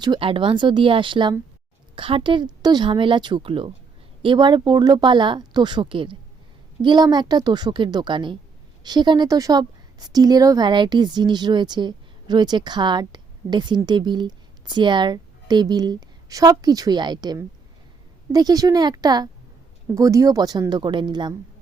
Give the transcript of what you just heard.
কিছু অ্যাডভান্সও দিয়ে আসলাম। খাটের তো ঝামেলা চুকলো, এবারে পড়লো পালা তোষকের। গেলাম একটা তোষকের দোকানে। সেখানে তো সব স্টিলেরও ভ্যারাইটিস জিনিস রয়েছে, রয়েছে খাট, dressing table, chair, table, সব কিছুই আইটেম। দেখে শুনে একটা গদিও পছন্দ করে নিলাম।